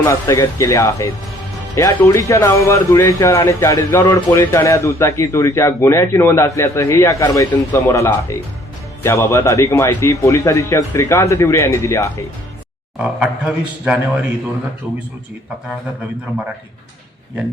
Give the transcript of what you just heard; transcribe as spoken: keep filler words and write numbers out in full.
हस्तगत केले आहेत. या टोळीच्या नावावर धुळे शहर आणि चाळीसगाव रोड पोलीस ठाण्यात दुचाकी चोरीच्या गुन्ह्याची नोंद असल्याचंही या कारवाईतून समोर आलं आहे. त्याबाबत अधिक माहिती पोलीस अधीक्षक श्रीकांत धिवरे यांनी दिली आहे. अठ्ठावीस जानेवारी दोन हजार चोवीस रोजी तक्रारदार रवींद्र मराठे यांनी.